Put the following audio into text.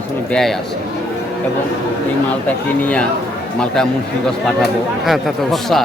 ব্যয় আছে এবং এই মালটা কিনিয়া মালটা মুন্সিগঞ্জ পাঠাবো। হ্যাঁ, তা তো অবশ্যই। খরচা।